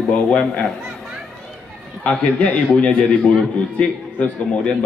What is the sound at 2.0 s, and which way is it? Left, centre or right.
A man's voice, centre.